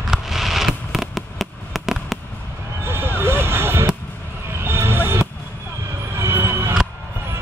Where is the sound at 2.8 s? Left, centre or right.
Right.